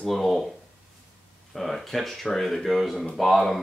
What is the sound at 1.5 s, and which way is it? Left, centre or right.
Speech, centre.